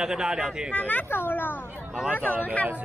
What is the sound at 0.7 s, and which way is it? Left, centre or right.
Speech, left.